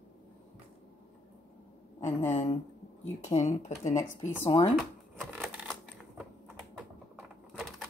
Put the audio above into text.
And then you can put the next piece on.